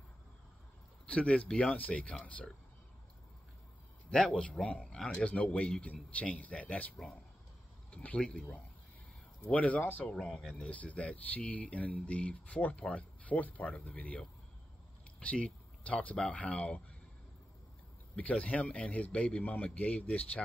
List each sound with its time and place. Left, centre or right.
1.0 s speech: left
4.3 s speech: left
7.9 s speech: left
10.1 s speech: centre
10.5 s speech: left
15.4 s speech: left
18.1 s speech: left